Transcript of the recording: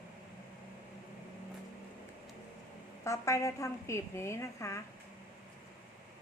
ต่อไปเราทำกลีบนี้นะคะ